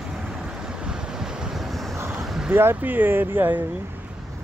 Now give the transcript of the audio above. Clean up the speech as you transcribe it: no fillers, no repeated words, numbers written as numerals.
VIP area है ये भी।